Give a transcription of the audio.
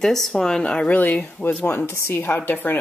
This one, I really was wanting to see how different it